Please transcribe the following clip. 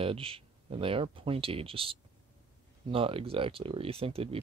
Edge, and they are pointy, just not exactly where you think they'd be.